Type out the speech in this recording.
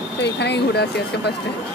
তো এখানেই ঘুরে আসি আজকে ফার্স্টে।